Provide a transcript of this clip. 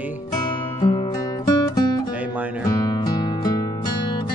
A minor.